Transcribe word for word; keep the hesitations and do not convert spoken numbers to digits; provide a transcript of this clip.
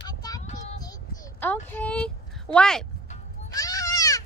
Okay. What?